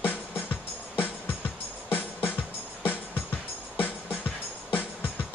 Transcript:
(no speech)